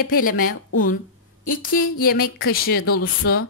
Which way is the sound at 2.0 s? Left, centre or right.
Left.